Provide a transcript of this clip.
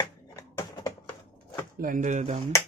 Line दे देते हैं हमने।